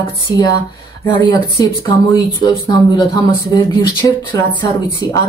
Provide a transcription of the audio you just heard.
რა რეაქციებს გამოიწვევს, ნამდვილად ამას ვერ გირჩევთ, რაც არ ვიცი, არ.